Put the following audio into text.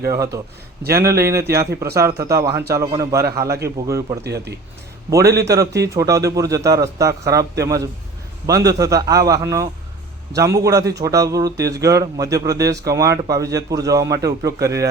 ગયો હતો, જેને લઈને ત્યાંથી પસાર થતા વાહન ચાલકોને ભારે હાલાકી ભોગવવી પડતી હતી. બોડેલી તરફથી છોટાઉદેપુર જતા રસ્તા ખરાબ તેમજ બંધ થતા આ વાહનો જાંબુઘોડાથી છોટાઉદેપુર, તેજગઢ, મધ્યપ્રદેશ, કવાંટ, પાવીજેતપુર જવા માટે ઉપયોગ કરી રહ્યા.